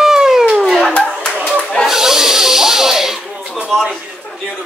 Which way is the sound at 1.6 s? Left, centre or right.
Centre.